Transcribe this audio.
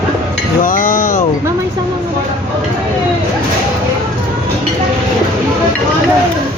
Wow! Mama, isa lang.